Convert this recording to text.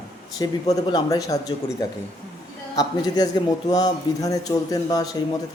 সে বিপদে বলে আমরাই সাহায্য করি তাকে। আপনি যদি আজকে মতুয়া বিধানে চলতেন বা সেই মতে।